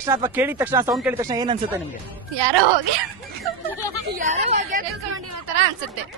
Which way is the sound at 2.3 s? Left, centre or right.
Right.